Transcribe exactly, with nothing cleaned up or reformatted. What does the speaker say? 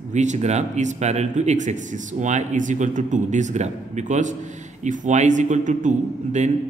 Which graph is parallel to x-axis? Y is equal to two, this graph, because if y is equal to two, then.